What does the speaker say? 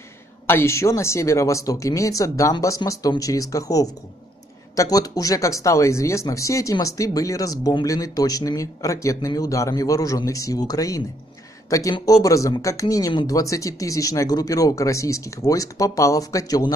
А еще на северо-восток имеется дамба с мостом через Каховку. Так вот, уже как стало известно, все эти мосты были разбомблены точными ракетными ударами вооруженных сил Украины. Таким образом, как минимум 20-тысячная группировка российских войск попала в котел на